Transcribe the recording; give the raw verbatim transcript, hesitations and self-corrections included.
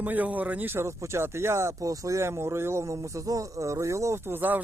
Ми його раніше розпочати. Я по своєму роєловному сезону, роєловству завжди.